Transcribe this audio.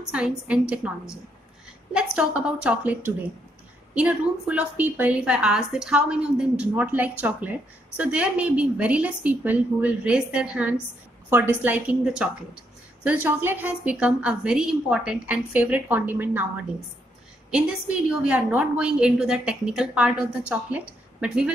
Science and Technology. Let's talk about chocolate today. In a room full of people, if I ask that how many of them do not like chocolate, so there may be very less people who will raise their hands for disliking the chocolate. So the chocolate has become a very important and favorite condiment nowadays. In this video, we are not going into the technical part of the chocolate, but we will